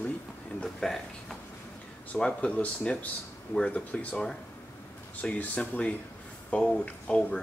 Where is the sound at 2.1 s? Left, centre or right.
Centre.